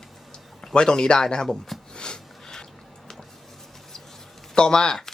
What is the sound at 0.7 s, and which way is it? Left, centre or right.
Speech, left.